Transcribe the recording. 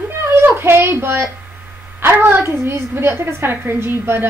You know, he's okay, but I don't really like his music video. I think it's kind of cringy, but